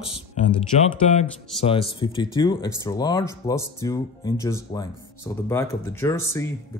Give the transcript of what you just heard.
And the jock tag, size 52, extra large, plus 2 inches length. So the back of the jersey, the